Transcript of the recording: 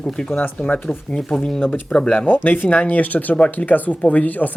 Kilkunastu metrów nie powinno być problemu. No i finalnie jeszcze trzeba kilka słów powiedzieć o